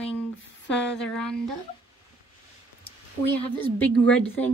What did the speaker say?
Going further under, we have this big red thing.